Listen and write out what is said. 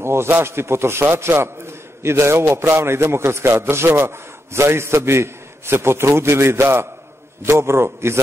O zaštiti potrošača i da je ovo pravna i demokratska država, zaista bi se potrudili da dobro.